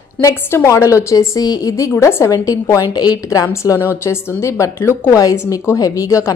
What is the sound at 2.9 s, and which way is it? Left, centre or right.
Speech, left.